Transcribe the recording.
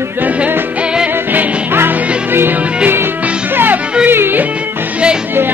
The and how does it feel to be carefree lately?